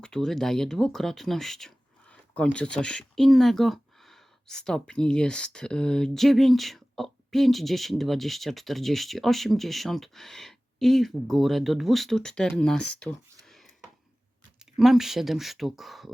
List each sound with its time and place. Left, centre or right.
0.0 s speech: centre
13.4 s a sound: centre
14.6 s speech: centre